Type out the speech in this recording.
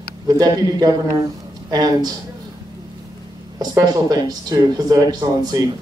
The Deputy Governor, and a special thanks to His Excellency